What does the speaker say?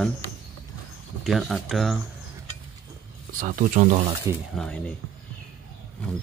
Kemudian ada satu contoh lagi. Nah, ini.